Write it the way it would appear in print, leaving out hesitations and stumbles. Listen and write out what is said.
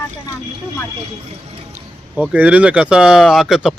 ಹಾಕೋಣ ಅಂದ್ಬಿಟ್ಟು ಮಾಡ್ತಾ ಇದೀವಿ ಸರ್. ಓಕೆ, ಇದರಿಂದ ಕಸ ಹಾಕೋದು.